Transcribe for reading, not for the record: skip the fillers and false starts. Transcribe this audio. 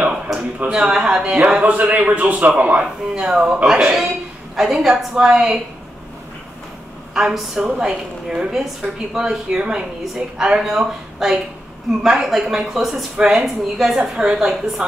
Have you posted? No, I haven't. You haven't posted any original stuff online? No. Okay. Actually, I think that's why I'm so like nervous for people to hear my music. I don't know, like my closest friends, and you guys have heard like the song.